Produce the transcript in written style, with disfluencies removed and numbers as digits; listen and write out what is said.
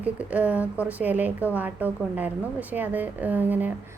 എനിക്ക് കുറച്ച് ഇലയൊക്കെ വാട്ടമൊക്കെ ഉണ്ടായിരുന്നു. പക്ഷേ അത് ഇങ്ങനെ.